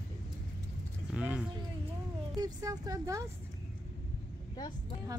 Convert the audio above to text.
Himself to a dust. Dust.